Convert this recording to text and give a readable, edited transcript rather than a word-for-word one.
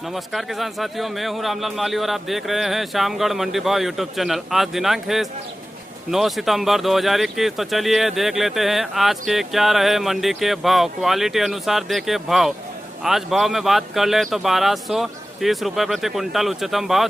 नमस्कार किसान साथियों, मैं हूं रामलाल माली और आप देख रहे हैं शामगढ़ मंडी भाव यूट्यूब चैनल। आज दिनांक है 9 सितंबर 2021। तो चलिए देख लेते हैं आज के क्या रहे मंडी के भाव। क्वालिटी अनुसार देखे भाव। आज भाव में बात कर ले तो 1230 रुपए प्रति क्विंटल उच्चतम भाव।